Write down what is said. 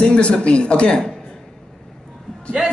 Sing this with me, okay? Yes.